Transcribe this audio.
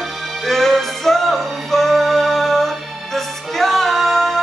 Is over the sky.